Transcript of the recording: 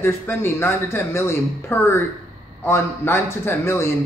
They're spending 9 to 10 million per on 9 to 10 million.